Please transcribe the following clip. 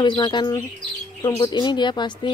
Habis makan rumput ini dia pasti